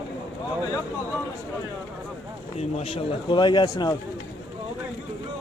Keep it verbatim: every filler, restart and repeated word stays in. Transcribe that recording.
İyi maşallah. Kolay gelsin abi.